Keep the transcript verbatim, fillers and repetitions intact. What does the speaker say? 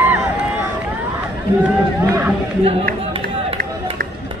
तीसरा स्थान प्राप्त किया है।